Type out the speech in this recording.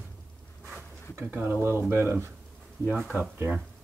I think I got a little bit of yuck up there.